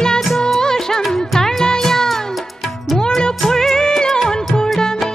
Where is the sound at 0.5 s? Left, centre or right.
Centre.